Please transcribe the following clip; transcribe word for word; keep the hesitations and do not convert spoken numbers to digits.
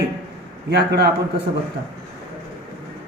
याकडं आपण कसं बघता?